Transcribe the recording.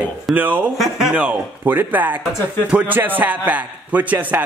No, no. Put it back. That's a Put Jeff's hat back. Put Jeff's hat.